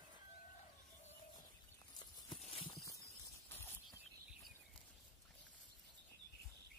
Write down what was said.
(no speech)